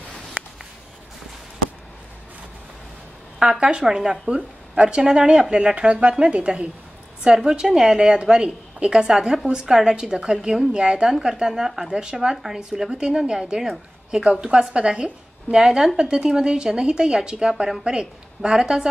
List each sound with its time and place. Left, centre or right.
3.3 s a woman's voice: centre
9.1 s a woman's voice: centre
9.9 s a woman's voice: centre
15.5 s a woman's voice: centre